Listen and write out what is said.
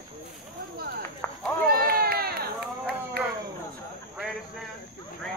Oh, yeah! That's good. Red is in. Green.